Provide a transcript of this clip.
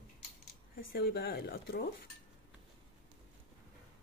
هساوي بقى الأطراف.